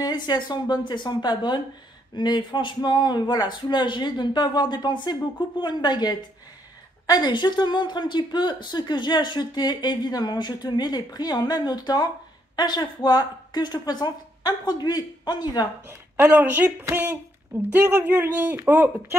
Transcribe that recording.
Si elles sont bonnes, si elles sont pas bonnes. Mais franchement, voilà, soulagée de ne pas avoir dépensé beaucoup pour une baguette. Allez, je te montre un petit peu ce que j'ai acheté. Évidemment, je te mets les prix en même temps à chaque fois que je te présente un produit. On y va. Alors, j'ai pris des raviolis au